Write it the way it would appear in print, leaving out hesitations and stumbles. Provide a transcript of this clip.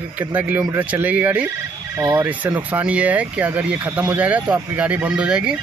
कितना किलोमीटर चलेगी गाड़ी। और इससे नुकसान ये है कि अगर ये ख़त्म हो जाएगा तो आपकी गाड़ी बंद हो जाएगी।